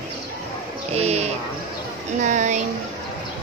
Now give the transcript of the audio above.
8, 9.